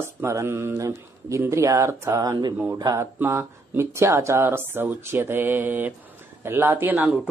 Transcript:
ஸ்மரன் இந்திரியார்த்தான் விமூடாத்மா மித்யாச்சார ச உச்யதே. எல்லாத்தையும் நான் விட்டு